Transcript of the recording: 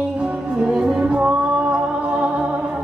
Anymore.